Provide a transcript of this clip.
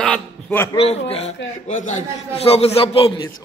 Воровка. Вот так, чтобы запомнить.